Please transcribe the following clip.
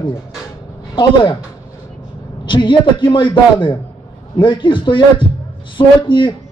Але чи є такі майдани, на яких стоять сотні